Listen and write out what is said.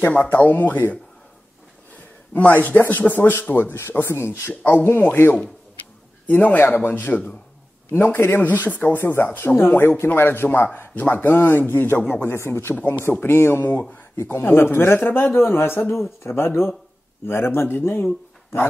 Quer matar ou morrer. Mas dessas pessoas todas, é o seguinte, algum morreu e não era bandido? Não querendo justificar os seus atos. Algum morreu que não era de uma gangue, de alguma coisa assim do tipo, como seu primo e como outros. Não, meu primo era trabalhador, não era essa dúvida, trabalhador. Não era bandido nenhum. Tá?